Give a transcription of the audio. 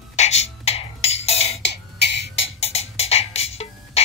(no speech)